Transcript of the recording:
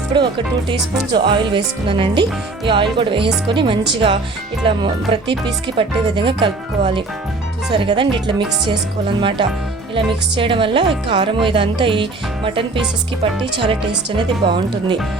ఇప్పుడు ఒక 2 tea spoons oil వేసుకున్నానండి. ఈ ఆయిల్ కూడా వేసేసుకొని మంచిగా ఇట్లా ప్రతి పీస్కి పట్టే విధంగా కలుపుకోవాలి. చూసారు కదండి, ఇట్లా మిక్స్ చేసుకోవాలన్నమాట. ఇలా మిక్స్ చేయడం వల్ల కారం ఇదంతా ఈ మటన్ పీసెస్కి పట్టి చాలా టేస్ట్ అనేది బాగుంటుంది.